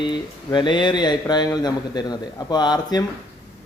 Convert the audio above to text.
വിലയേറിയ അഭിപ്രായങ്ങൾ നമുക്ക് തരുന്നത്. അപ്പോൾ RCM.